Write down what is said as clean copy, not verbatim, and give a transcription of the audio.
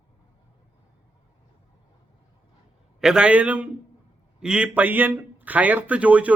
ഏതായാലും ഈ പയ്യൻ കയർത്ത് ചോദിച്ചു.